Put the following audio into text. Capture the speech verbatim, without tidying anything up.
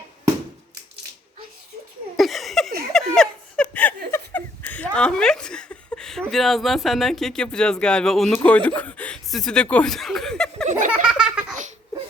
Ay, süt mü? Ahmet, birazdan senden kek yapacağız galiba. Unu koyduk, sütü de koyduk.